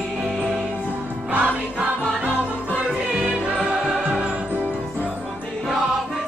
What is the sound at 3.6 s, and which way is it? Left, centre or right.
Music, right.